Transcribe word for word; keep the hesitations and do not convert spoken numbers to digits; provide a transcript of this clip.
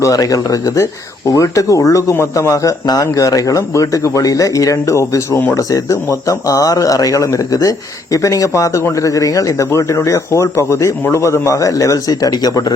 அறைகள் இருக்குது. வீட்டுக்கு உள்ளுக்கு மொத்தமாக நான்கு அறைகளும், வீட்டுக்கு வெளியில இரண்டு ஆபீஸ் ரூமோட சேர்த்து மொத்தம் ஆறு அறைகளும் இருக்குது. இப்போ நீங்க பார்த்து கொண்டிருக்கிறீங்க, இந்த வீட்டினுடைய ஹோல் பகுதி முழுவதுமாக லெவல் சீட் அடிக்கப்பட்டிருக்கு.